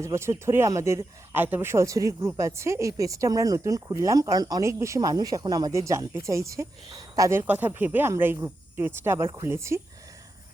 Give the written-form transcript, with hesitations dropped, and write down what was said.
বছর ধরে আমাদের আয়তব সহচরী গ্রুপ আছে। এই পেজটা আমরা নতুন খুললাম, কারণ অনেক বেশি মানুষ এখন আমাদের জানতে চাইছে, তাদের কথা ভেবে আমরা এই গ্রুপ পেজটা আবার খুলেছি।